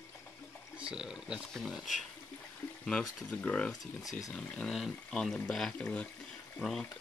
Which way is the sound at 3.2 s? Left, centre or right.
Centre.